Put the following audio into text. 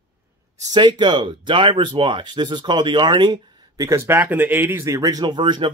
Seiko Diver's Watch. This is called the Arnie because back in the 80s, the original version of